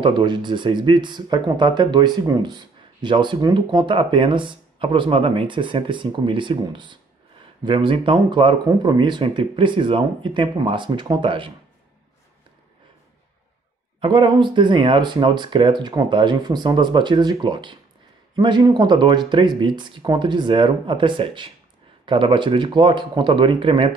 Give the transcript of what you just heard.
Contador de 16 bits vai contar até 2 segundos. Já o segundo conta apenas aproximadamente 65 milissegundos. Vemos então um claro compromisso entre precisão e tempo máximo de contagem. Agora vamos desenhar o sinal discreto de contagem em função das batidas de clock. Imagine um contador de 3 bits que conta de 0 até 7. Cada batida de clock, o contador incrementa.